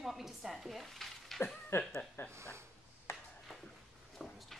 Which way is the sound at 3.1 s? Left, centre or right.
Left.